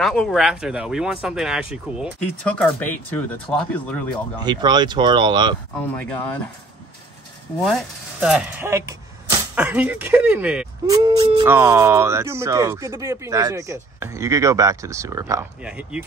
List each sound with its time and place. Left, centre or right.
0.0 s speech: centre
4.4 s speech: centre
5.9 s speech: centre
7.6 s speech: centre
10.9 s speech: centre